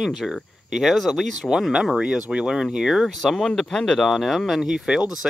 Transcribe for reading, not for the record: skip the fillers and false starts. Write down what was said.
Danger. He has at least one memory, as we learn here. Someone depended on him, and he failed to save.